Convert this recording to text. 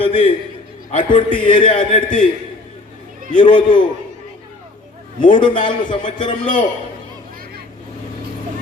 అటువంటి ఏరియా అనేది ఈరోజు 3-4 సంవత్సరంలో.